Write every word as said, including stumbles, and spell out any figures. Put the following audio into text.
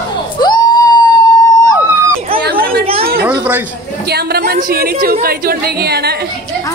Cameraman ക്ഷീണിച്ചു, കഴിച്ചുകൊണ്ടിരിക്കുകയാണ്.